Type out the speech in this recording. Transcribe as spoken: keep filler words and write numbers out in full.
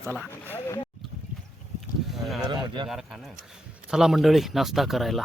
चला चला मंडळी, नाश्ता करायला.